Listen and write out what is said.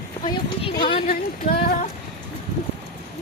Ayaw kong iwanan ka.